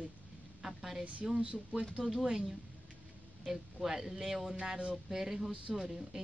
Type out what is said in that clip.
Apareció un supuesto dueño, el cual Leonardo Pérez Osorio.